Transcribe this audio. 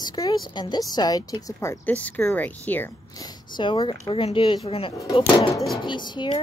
Screws, and this side takes apart this screw right here. So what we're going to do is we're going to open up this piece here.